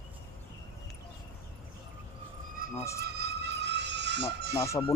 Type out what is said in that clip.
Nasa.